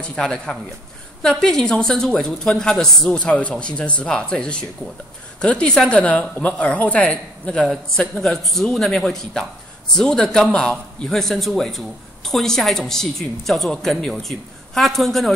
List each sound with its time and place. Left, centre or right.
0.0 s a woman's voice: centre